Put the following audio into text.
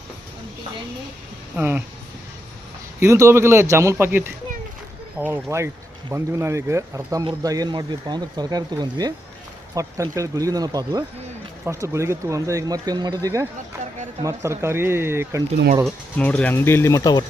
ಹಾಂ, ಇದನ್ನ ತೊಗೋಬೇಕಲ್ಲ, jamun packet. All right, ಬಂದ್ವಿ ನಾವೀಗ. ಅರ್ಧಂಬರ್ಧ ಏನು ಮಾಡಿದ್ವಿಪ್ಪ ಅಂದ್ರೆ ತರಕಾರಿ ತೊಗೊಂಡ್ವಿ. ಫಟ್ ಅಂತೇಳಿ ಗುಳಿಗೆ ನೆನಪ ಅದು. ಫಸ್ಟ್ ಗುಳಿಗೆ ತೊಗೊಂಡು ಈಗ ಮತ್ತೇನು ಮಾಡೋದು ಈಗ? ಮತ್ತು ತರಕಾರಿ ಕಂಟಿನ್ಯೂ ಮಾಡೋದು. ನೋಡ್ರಿ, ಅಂಗಡಿಯಲ್ಲಿ ಮಟ್ಟ. ಒಟ್ಟು.